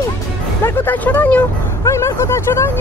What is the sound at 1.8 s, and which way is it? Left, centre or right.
Speech, left.